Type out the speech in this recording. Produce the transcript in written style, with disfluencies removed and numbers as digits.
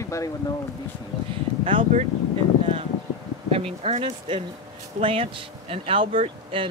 Anybody would know who these people. Albert and, I mean Ernest and Blanche and Albert and